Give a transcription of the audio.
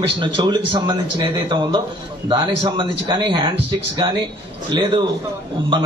Machine చెవులకి సంబంధించిన ఏదైతే ఉందో దానికి సంబంధించి కానీ, హ్యాండ్ స్టిక్స్ కానీ, లేదు మన.